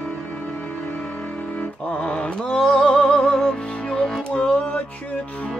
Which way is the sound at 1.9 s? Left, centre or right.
Left.